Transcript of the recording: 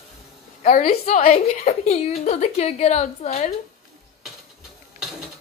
Are they still angry at me even though they can't get outside?